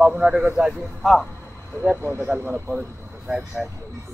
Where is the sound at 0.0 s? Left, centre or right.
Centre.